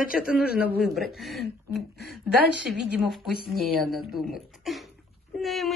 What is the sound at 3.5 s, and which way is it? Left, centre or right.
Speech, centre.